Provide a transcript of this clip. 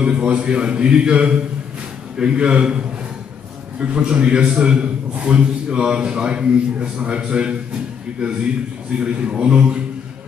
Der VSG Altglienicke. Ich denke, Glückwunsch an die Gäste. Aufgrund ihrer starken ersten Halbzeit geht der Sieg sicherlich in Ordnung.